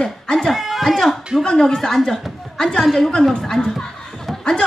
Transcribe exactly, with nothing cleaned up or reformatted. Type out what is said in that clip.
앉아, 앉아. 요강 여기 있어. 앉아, 앉아, 앉아. 요강 여기 있어. 앉아, 앉아.